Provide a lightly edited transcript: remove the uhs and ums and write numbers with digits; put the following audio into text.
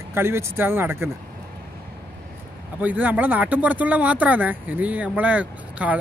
കളി വെച്ചിട്ടാണ് നടക്കുന്നത്. അപ്പോൾ ഇത് നമ്മളെ നാട്ടും പുറത്തുള്ള മാത്രമാണ്. ഇനി നമ്മളെ